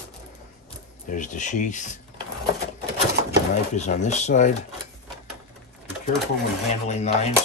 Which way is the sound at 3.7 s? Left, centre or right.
Centre.